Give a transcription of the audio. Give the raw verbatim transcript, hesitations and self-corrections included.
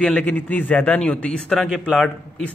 हैं, लेकिन इतनी ज़्यादा नहीं होती। इस तरह के प्लाट इस।